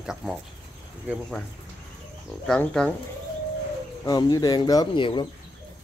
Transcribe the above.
Cặp một cái bát vàng trắng trắng ôm với đen đốm nhiều lắm.